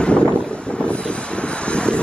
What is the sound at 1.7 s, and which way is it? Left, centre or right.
Vehicle, left.